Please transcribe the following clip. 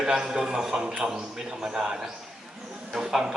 ดันด้นมาฟังธรรมไม่ธรรมดานะ เดี๋ยวฟัง